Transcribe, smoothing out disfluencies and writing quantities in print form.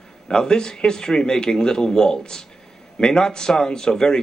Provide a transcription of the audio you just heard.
Now, this history-making little waltz may not sound so very